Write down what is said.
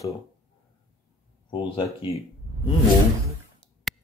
Vou usar aqui um ovo.